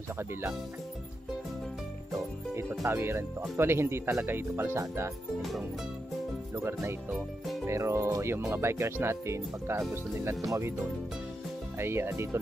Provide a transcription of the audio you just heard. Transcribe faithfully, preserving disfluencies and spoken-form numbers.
Sa kabila. Ito, ito tawiran to. Actually, hindi talaga ito kalsada, itong lugar na ito. Pero yung mga bikers natin, pagka gusto nilang tumawid doon, ay uh, dito.